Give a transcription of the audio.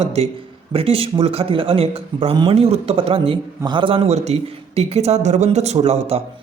मध्ये ब्रिटिश मुलखातील अनेक ब्राह्मणी वृत्तपत्रांनी महाराजांवरती टीकेचा धरबंदच सोडला होता.